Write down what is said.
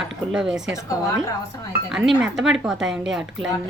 అటుకుల్లో వేసేసుకోవాలి. అన్నీ మెత్తబడిపోతాయండి అటుకులన్నీ.